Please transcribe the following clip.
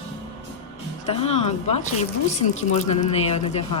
Так, бачиш, бусинки можна на неї надягати.